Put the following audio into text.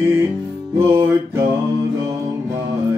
Lord God Almighty.